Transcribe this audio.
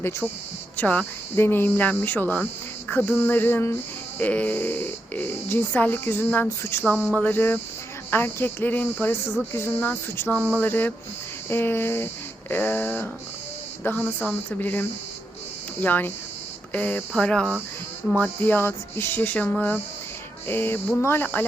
Çokça deneyimlenmiş olan kadınların cinsellik yüzünden suçlanmaları, erkeklerin parasızlık yüzünden suçlanmaları, daha nasıl anlatabilirim? Yani para, maddiyat, iş yaşamı, bunlarla